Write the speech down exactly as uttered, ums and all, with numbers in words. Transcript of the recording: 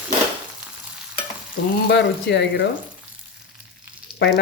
ತುಂಬ ರುಚಿಯಾಗಿರೋ.